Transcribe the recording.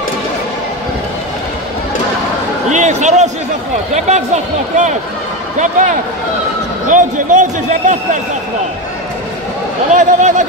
И хороший захват. Дзӕбӕх захват, раз. Дзӕбӕх. Ноджы, ноджы, дзӕбӕхдӕр захват. Давай, давай, до.